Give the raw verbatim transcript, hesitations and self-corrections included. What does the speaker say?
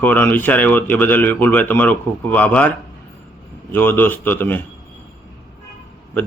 ખવડાવવાનો વિચાર આવ્યો તે બદલ વિપુલભાઈ, તમારો ખૂબ ખૂબ આભાર. જુઓ દોસ્તો તમે.